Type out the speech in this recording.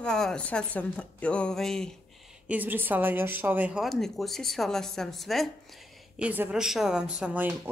Sad sam izbrisala još ovaj hodnik, usisala sam sve i završavam sa mojim.